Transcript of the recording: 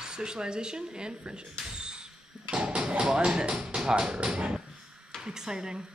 Socialization and friendships. Fun, tiring. Exciting.